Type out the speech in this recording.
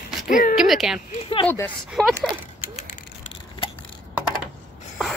Give me the can. Hold this.